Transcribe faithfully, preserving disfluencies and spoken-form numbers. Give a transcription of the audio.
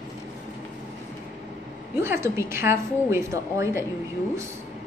You have to be careful with the oil that you use.